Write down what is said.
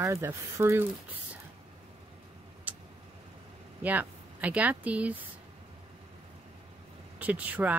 The fruits. Yeah, I got these to try.